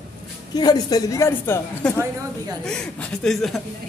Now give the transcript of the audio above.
के गरिस् तैँले? बिगारिस् त? छैन, बिगारे। हाँस्दैछ।